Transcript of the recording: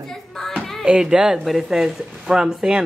It does, but it says from Santa.